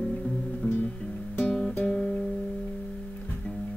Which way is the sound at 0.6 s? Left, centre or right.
Left.